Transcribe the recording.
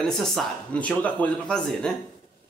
Necessário, não tinha outra coisa para fazer, né?